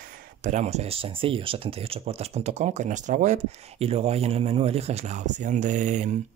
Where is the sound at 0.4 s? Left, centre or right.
Right.